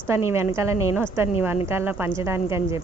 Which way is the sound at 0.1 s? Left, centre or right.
Centre.